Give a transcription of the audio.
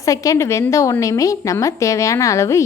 Second வெந்த உடனேயுமே நம்ம தேவையான அளவு.